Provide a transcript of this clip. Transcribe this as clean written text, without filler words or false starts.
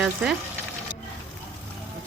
আছে।